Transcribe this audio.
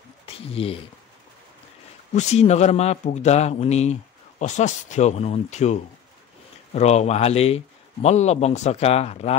थिए। कुशीनगरमा पुग्दा उनी अस्वस्थ हुनुहुन्थ्यो र उहाँले मल्ल वंशका।